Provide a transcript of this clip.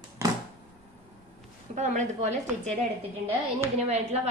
അപ്പോൾ നമ്മൾ ഇതുപോലെ സ്റ്റിച്ച് ചെയ്ത് എടുത്തിട്ടുണ്ട്. ഇനി ഇതിന് വേണ്ടിയിട്ടുള്ള